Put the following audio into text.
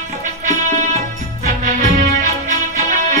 (no speech)